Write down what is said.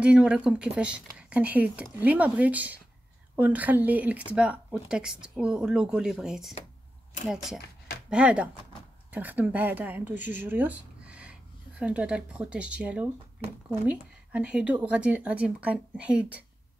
غادي نوريكم كيفاش كنحيد اللي ما بغيتش ونخلي الكتبة وال texte وال logo اللي بغيت. بلاتي، بهذا كنخدم بهذا، عنده جوج ريوس، فعنده هذا ال protège ديالو الكومي، غنحيدو وغادي نبقى نحيد.